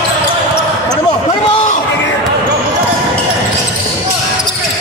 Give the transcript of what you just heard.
Cut him off, cut him off!